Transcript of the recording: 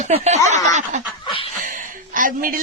আর middle.